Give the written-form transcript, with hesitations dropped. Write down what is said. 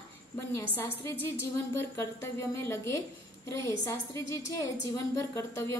બન્યા. શાસ્ત્રીજી જીવનભર કર્તવ્ય મેં લગે રહે. શાસ્ત્રીજી છે એ જીવનભર કર્તવ્ય.